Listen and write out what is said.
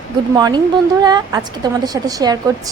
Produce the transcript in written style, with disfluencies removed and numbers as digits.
Good morning বন্ধুরা, আজকে তোমাদের সাথে শেয়ার করছি।